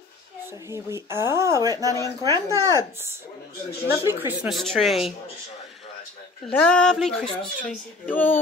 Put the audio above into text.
So here we are, we're at Nanny and Grandad's. Lovely Christmas tree. Lovely Christmas tree. Oh.